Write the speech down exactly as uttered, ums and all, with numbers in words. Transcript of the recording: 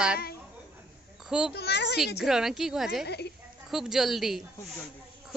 খুব শীঘ্র না কি କୁହାଯାଏ, খুব জলদি। খুব জলদি।